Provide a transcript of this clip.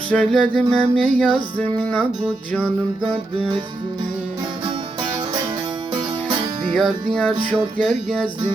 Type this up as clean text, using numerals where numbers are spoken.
Söyledim emi yazdım, inan bu canımdan bezdim. Diyar diyar çok yer gezdim.